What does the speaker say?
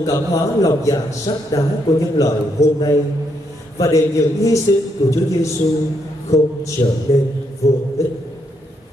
Cảm hóa lòng dạ sắt đá của nhân loại hôm nay và để những hy sinh của Chúa Giêsu không trở nên vô ích.